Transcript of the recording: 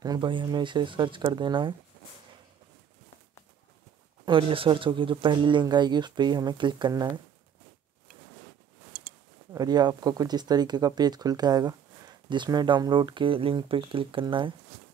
और भाई हमें इसे सर्च कर देना है और ये सर्च हो गया, जो पहली लिंक आएगी उस पर ही हमें क्लिक करना है। और ये आपको कुछ इस तरीके का पेज खुल के आएगा जिसमें डाउनलोड के लिंक पे क्लिक करना है।